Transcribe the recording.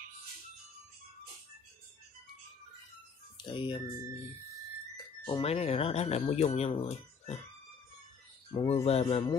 Thì con máy này rất đáng để mua dùng nha mọi người. Mọi người về mà muốn.